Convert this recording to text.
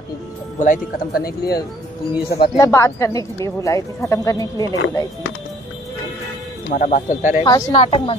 बुलाई थी खत्म करने के लिए, तुम ये सब बातें। मैं बात करने के लिए बुलाई थी, खत्म करने के लिए नहीं बुलाई थी। तुम्हारा बात चलता रहेगा। हर्ष नाटक मत।